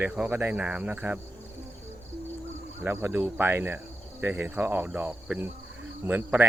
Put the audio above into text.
เดี๋ยวเขาก็ได้น้ำนะครับ แล้วพอดูไปเนี่ยจะเห็นเขาออกดอกเป็นเหมือนแปล